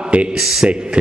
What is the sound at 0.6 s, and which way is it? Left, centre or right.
Speech, right.